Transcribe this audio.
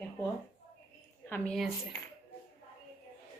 Huwa hamyese.